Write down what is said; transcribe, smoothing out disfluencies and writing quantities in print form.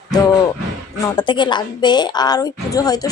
তো 9টা থেকে লাগবে, আর ওই পুজো হয়তো।